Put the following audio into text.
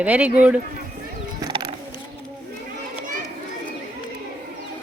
Very good.